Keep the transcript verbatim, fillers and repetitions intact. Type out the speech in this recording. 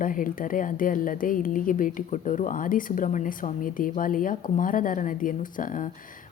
ಹೇಳ್ತಾರೆ. ಅದೇ ಅಲ್ಲದೆ ಇಲ್ಲಿಗೆ ಭೇಟಿ ಕೊಟ್ಟವರು ಆದಿ ಸುಬ್ರಹ್ಮಣ್ಯ ಸ್ವಾಮಿಯ ದೇವಾಲಯ, ಕುಮಾರಧಾರ ನದಿಯನ್ನು ಸ.